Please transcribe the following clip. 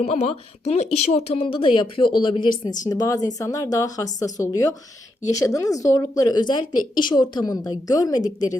Ama bunu iş ortamında da yapıyor olabilirsiniz. Şimdi bazı insanlar daha hassas oluyor. Yaşadığınız zorlukları özellikle iş ortamında görmedikleri